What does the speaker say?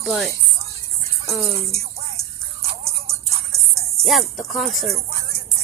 But, yeah, the concert.